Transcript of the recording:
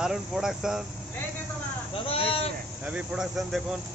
দারুণ production, heavy production দেখুন।